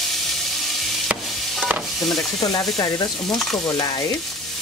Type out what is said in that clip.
Στο μεταξύ το λάδι καρύδας μοσκοβολάει.